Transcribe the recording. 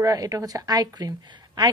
এটা হচ্ছে eye cream. I.